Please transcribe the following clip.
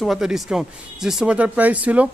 সোফাতে discount. যে সোফাটার price ছিল।